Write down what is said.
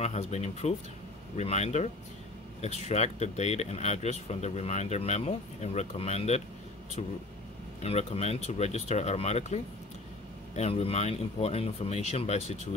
Has been improved. Reminder: extract the date and address from the reminder memo and recommend to register automatically, and remind important information by C2E.